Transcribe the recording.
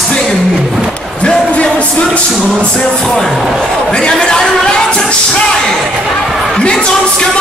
Deswegen würden wir uns wünschen und uns sehr freuen, wenn ihr mit einem lauten Schrei mit uns gemeinsam.